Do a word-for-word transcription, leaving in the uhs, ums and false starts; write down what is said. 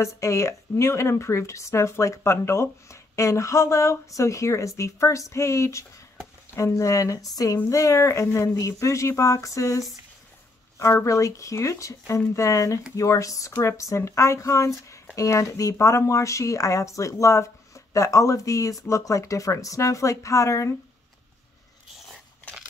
A new and improved snowflake bundle in hollow. So here is the first page, and then same there, and then the bougie boxes are really cute, and then your scripts and icons, and the bottom washi. I absolutely love that all of these look like different snowflake pattern.